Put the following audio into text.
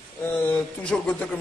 Toujours قلت لكم.